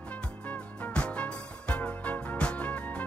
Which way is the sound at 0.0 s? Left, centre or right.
Centre.